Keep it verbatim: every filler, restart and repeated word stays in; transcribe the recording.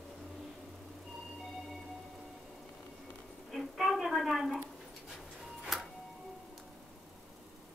じゅっかいでございます。